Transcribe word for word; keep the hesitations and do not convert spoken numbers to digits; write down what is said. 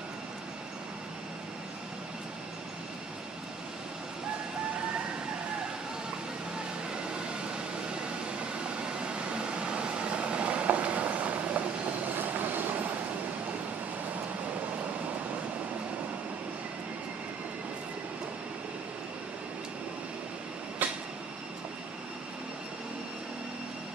(no speech)